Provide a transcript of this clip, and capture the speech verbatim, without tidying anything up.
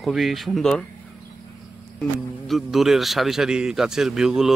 খুবই সুন্দর। দূরের সারি সারি গাছের ভিউগুলো।